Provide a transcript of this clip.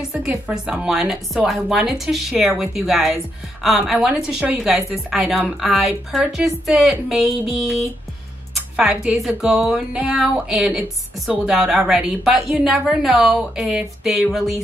A gift for someone, so I wanted to share with you guys. I wanted to show you guys this item. I purchased it maybe 5 days ago now, and it's sold out already, but you never know if they release